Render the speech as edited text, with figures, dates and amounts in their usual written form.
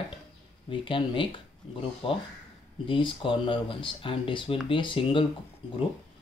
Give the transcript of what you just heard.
We can make group of these corner ones, and this will be a single group.